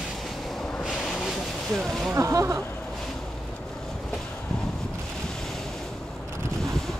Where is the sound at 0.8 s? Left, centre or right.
Centre.